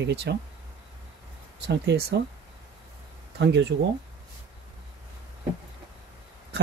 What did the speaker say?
되겠죠. 상태에서 당겨주고.